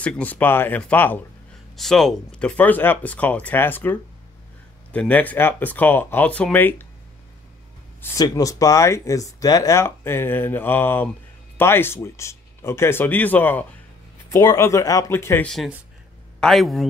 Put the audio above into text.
Signal Spy and Filer. So the first app is called Tasker. The next app is called Automate. Signal Spy is that app, and FileSwitch. Okay, so these are four other applications. I